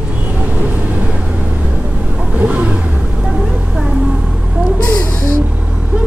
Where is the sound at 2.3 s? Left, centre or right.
Right.